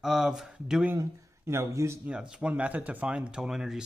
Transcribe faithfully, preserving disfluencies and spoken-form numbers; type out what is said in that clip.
of doing, you know, use, you know, it's one method to find the total energy.